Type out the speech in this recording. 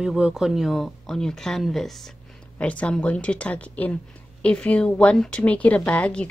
Work on your canvas, right? So I'm going to tuck in. If you want to make it a bag, you